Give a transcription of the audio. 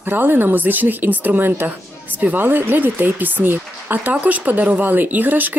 Грали на музичних інструментах, співали для дітей пісні, а також подарували іграшки.